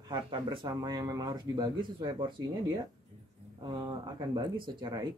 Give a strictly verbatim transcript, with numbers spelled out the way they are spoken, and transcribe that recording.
Harta bersama yang memang harus dibagi sesuai porsinya, dia uh, akan bagi secara.